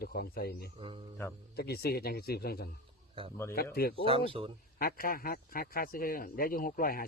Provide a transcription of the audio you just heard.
จ้าของใส่นี่ ครับ จักสิซื้อเฮ็ดหยังสิซื้อซั่น ครับ บ่แล้ว คันถืก โอ้ย 30 หักค่าซื้อเดี๋ยวอยู่ 650